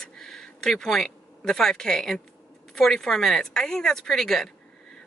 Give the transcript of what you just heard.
The 5K in 44 minutes. I think that's pretty good.